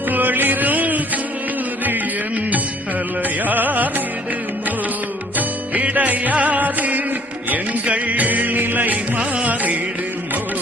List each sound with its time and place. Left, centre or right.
0.1 s music: right
5.7 s music: right
9.1 s music: right